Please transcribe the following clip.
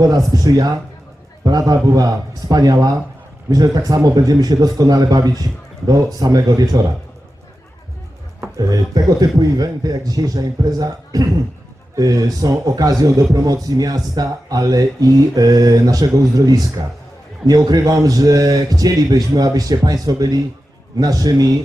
Pogoda sprzyja, parada była wspaniała. Myślę, że tak samo będziemy się doskonale bawić do samego wieczora. Tego typu eventy jak dzisiejsza impreza są okazją do promocji miasta, ale i naszego uzdrowiska. Nie ukrywam, że chcielibyśmy, abyście Państwo byli naszymi